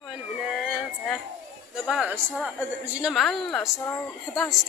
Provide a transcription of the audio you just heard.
البنات ها دابا 10، جينا مع 10 11.